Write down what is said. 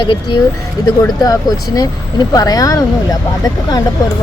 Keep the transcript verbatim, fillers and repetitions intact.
Negative ഇത് കൊടുത്ത് ആ കൊച്ചിന് ഇനി പറയാനൊന്നുമില്ല. അപ്പോൾ അതൊക്കെ കണ്ടപ്പോൾ.